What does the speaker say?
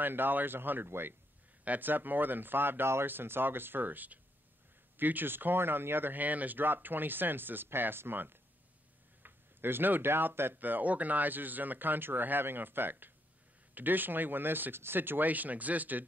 $9 a hundredweight. That's up more than $5 since August 1st. Futures corn, on the other hand, has dropped 20 cents this past month. There's no doubt that the organizers in the country are having an effect. Traditionally, when this situation existed,